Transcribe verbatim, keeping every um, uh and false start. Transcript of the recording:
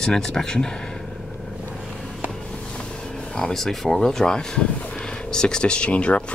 An inspection. Obviously four-wheel drive. Six disc changer up.